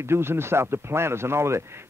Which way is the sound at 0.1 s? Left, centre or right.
Right.